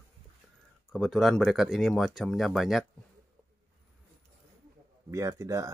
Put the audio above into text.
Kebetulan bracket ini macamnya banyak, biar tidak